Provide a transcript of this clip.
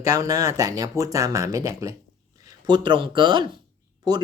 ก้าวหน้า แต่อันเนี้ยพูดจาหมาไม่แดกเลย พูดตรงเกิน พูด